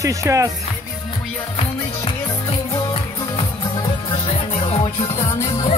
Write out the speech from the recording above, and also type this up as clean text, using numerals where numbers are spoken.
Час.